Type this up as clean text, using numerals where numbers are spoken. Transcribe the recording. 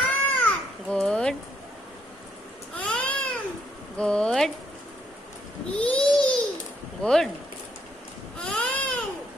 R. Good. M. Good. B. Good. N.